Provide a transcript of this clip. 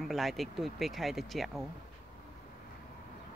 បន្លែតិចតួចពេលខែត្រជាក់អូ។